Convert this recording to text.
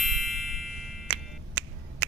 (no speech)